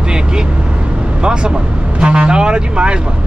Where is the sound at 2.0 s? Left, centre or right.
Right.